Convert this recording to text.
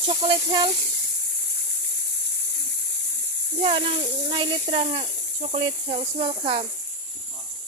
Chocolate Hills. Diya, nang nailitra nga Chocolate Hills. Welcome.